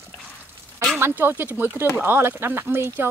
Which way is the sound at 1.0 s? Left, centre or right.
Right.